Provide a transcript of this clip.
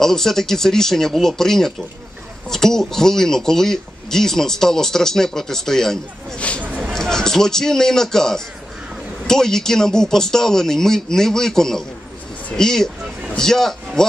Але все-таки це рішення було прийнято в ту хвилину, коли дійсно стало страшне протистояння. Злочинний наказ, той, який нам був поставлений, ми не виконали. І я